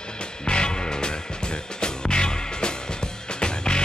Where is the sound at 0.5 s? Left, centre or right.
Left.